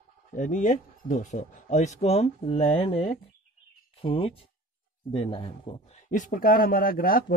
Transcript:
यानी ये 200, और इसको हम लाइन एक खींच देना है हमको। इस प्रकार हमारा ग्राफ।